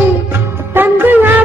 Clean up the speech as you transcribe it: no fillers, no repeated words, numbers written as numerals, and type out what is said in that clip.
தந்து.